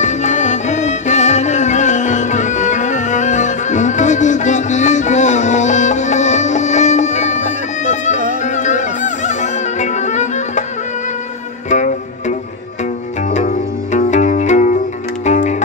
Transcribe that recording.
وقد ظنيكم. المحبة لها مقياس.